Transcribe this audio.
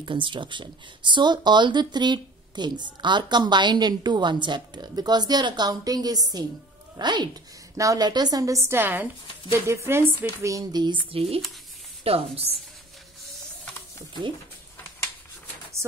Reconstruction. So all the three things are combined into one chapter because their accounting is same, right? Now let us understand the difference between these three terms. Okay. So